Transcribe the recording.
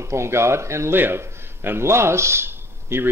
Upon God and live, unless he.